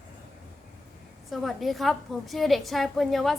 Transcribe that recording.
สวัสดีครับ ผมชื่อเด็กชายปุญญวัฒน์